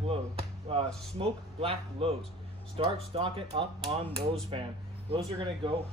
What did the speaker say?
Smoke black loaves. Start stocking up on those, fam. Those are gonna go.